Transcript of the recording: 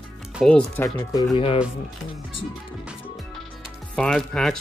Holes, technically. We have 1, 2, 3, 4, 5 packs.